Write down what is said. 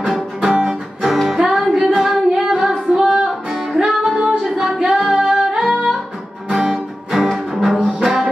Когда небосвод кровоточит загаром, но я.